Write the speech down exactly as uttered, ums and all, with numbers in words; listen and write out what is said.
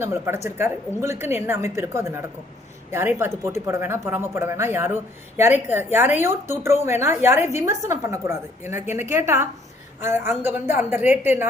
நம்மளை படைச்சிருக்காரு. உங்களுக்குன்னு என்ன அமைப்பு இருக்கோ அது நடக்கும். யாரையும் பார்த்து போட்டி போட வேணாம், பொறாமப்பட வேணாம், யாரும் யாரை யாரையும் தூற்றவும் வேணாம், யாரையும் விமர்சனம் பண்ணக்கூடாது. எனக்கு என்ன கேட்டால் அங்கே வந்து அந்த ரேட்டு நான்.